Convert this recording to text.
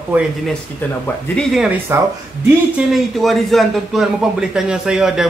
Apa yang jenis kita nak buat. Jadi jangan risau, di channel YouTube Wan Rizwan, tuan-tuan dan puan boleh tanya saya dan